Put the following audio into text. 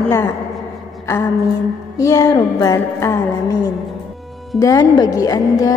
Amin ya rabbal alamin. Dan bagi Anda